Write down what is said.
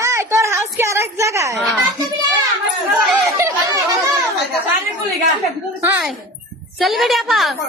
এই, তোর হাউস কি আরেক জায়গায়? হ্যাঁ, সেলিব্রিটি আপা।